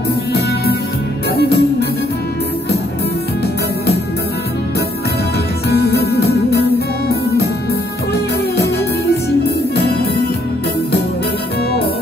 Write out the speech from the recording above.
(no speech)